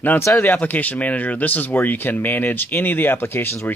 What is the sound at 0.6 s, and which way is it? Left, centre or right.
Speech, left.